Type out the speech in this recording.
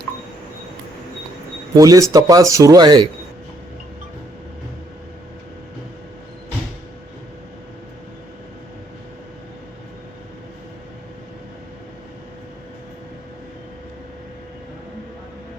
Police तपास सुरू आहे.